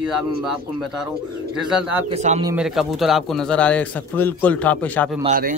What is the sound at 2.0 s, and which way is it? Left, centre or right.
Speech, right.